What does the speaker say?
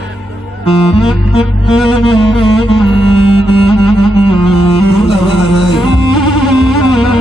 دولة بقى رايق.